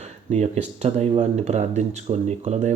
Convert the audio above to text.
నీ యొక్క ఇష్ట దైవాన్ని ప్రార్థించుకొని, నీ కులదైవ.